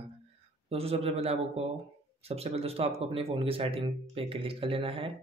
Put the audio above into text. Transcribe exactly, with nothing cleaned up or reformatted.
दोस्तों सबसे पहले आपको सबसे पहले दोस्तों आपको अपने फ़ोन की सेटिंग पे क्लिक कर लेना है।